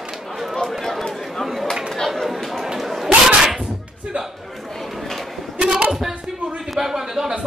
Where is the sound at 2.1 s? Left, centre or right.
Centre.